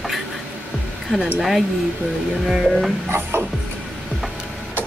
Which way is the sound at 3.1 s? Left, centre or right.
Right.